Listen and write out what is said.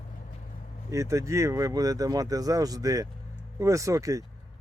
І тоді ви будете мати завжди високий.